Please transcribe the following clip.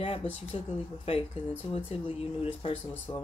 That, but you took a leap of faith because intuitively you knew this person was slowing.